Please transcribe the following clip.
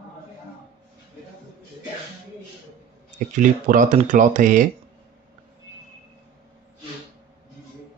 Actually पुरातन cloth है ये।